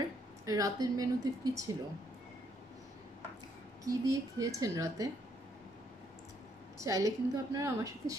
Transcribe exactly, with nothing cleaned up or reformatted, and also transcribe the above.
রাতের মেনুতে কি ছিল, কি দিয়ে খেয়েছেন রাতে? চাইলে কিন্তু আপনারা আমার সাথে।